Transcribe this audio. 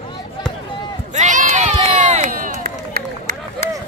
Bene!